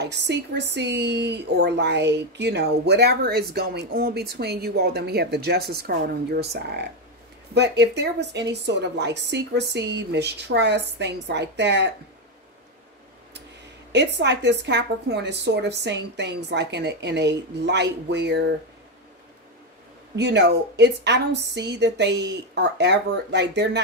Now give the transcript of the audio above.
Secrecy or like, you know, whatever is going on between you all. Then we have the Justice card on your side. But if there was any sort of like secrecy, mistrust, things like that, it's like this Capricorn is sort of seeing things like in a light where, you know, it's, I don't see that they are ever, like, they're not.